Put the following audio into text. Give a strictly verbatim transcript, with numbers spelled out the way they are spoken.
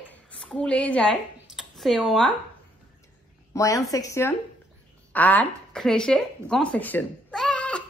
স্কুলে যায় সেওয়া ময়ান সেকশন আর ক্রেশে গ সেকশন।